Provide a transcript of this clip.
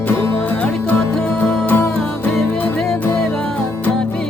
তোমার কথা ভেবে ভেবে রাত কাটে।